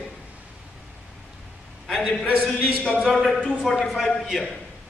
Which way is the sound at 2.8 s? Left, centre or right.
Centre.